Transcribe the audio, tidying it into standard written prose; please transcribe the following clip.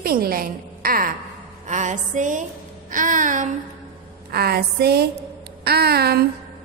Sleeping line. आ से आम, आ से आम।